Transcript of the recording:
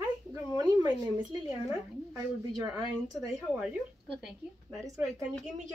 Hi, good morning. My name is Liliana. I will be your RN today. How are you? Good, thank you. That is great. Can you give me